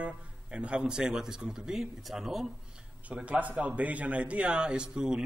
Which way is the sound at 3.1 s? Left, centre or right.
Right.